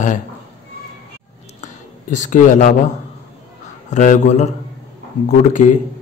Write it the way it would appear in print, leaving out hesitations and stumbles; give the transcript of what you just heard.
है। इसके अलावा रेगुलर गुड़ के।